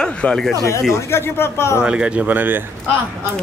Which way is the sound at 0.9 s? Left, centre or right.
Left.